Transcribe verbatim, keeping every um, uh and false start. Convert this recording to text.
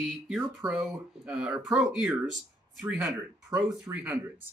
The Ear Pro, uh, or Pro Ears three hundred, Pro three hundreds.